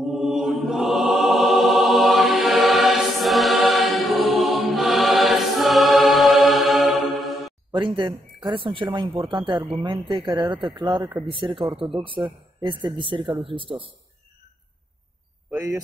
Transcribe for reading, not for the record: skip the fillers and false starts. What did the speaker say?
Părinte, care sunt cele mai importante argumente care arată clar că Biserica Ortodoxă este Biserica lui Hristos? Păi.